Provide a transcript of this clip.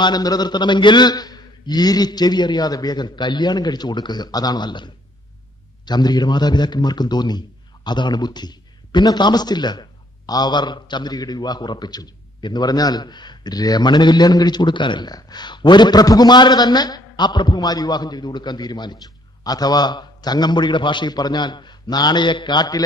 നിലനിർത്തണമെങ്കിൽ ഈരി ചെവി അറിയാതെ വേഗം കല്യാണം കഴിച്ചു കൊടുക്കുക, അതാണ് നല്ലത്. ചന്ദ്രികയുടെ മാതാപിതാക്കന്മാർക്കും തോന്നി അതാണ് ബുദ്ധി. പിന്നെ താമസിച്ചില്ല, അവർ ചന്ദ്രികയുടെ വിവാഹം ഉറപ്പിച്ചു. എന്ന് പറഞ്ഞാൽ രമണന് കല്യാണം കഴിച്ചു കൊടുക്കാനല്ല, ഒരു പ്രഭുകുമാരന് തന്നെ ആ പ്രഭുകുമാരി വിവാഹം ചെയ്തു കൊടുക്കാൻ തീരുമാനിച്ചു. അഥവാ ചങ്ങമ്പുഴയുടെ ഭാഷയിൽ പറഞ്ഞാൽ നാണയക്കാട്ടിലെ